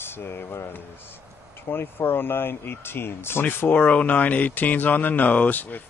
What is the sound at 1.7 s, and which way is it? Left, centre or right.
Speech, left.